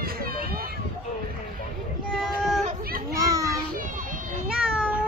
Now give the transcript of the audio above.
No. No. No.